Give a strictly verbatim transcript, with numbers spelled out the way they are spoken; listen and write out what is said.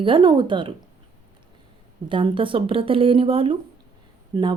నవ్వుతారు. దంత శుభ్రత లేని వాళ్ళు.